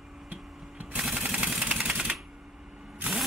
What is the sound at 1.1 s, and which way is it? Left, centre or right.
Machine gun, centre.